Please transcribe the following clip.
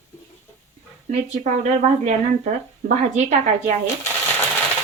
मिरची पावडर भाजल्यानंतर भाजी टाकायची आहे.